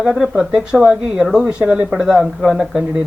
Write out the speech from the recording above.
ಹಾಗಾದರೆ ಪ್ರತ್ಯಕ್ಷವಾಗಿ ಎರಡೂ ವಿಷಯಗಳಲ್ಲಿ ಪಡೆದ ಅಂಕಗಳನ್ನು ಕಂಡುಹಿಡಿಯಿರಿ.